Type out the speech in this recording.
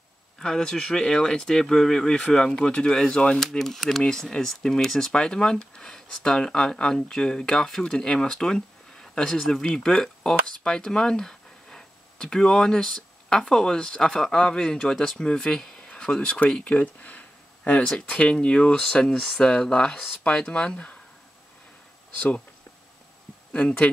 Hi, this is Ray Elliott, and today review I'm going to do is on the Amazing Spider-Man, starring Andrew Garfield and Emma Stone. This is the reboot of Spider-Man. To be honest, I really enjoyed this movie. I thought it was quite good, and it was like 10 years since the last Spider-Man. So, in 10